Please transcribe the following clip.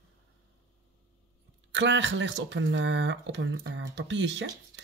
Klaargelegd op een papiertje.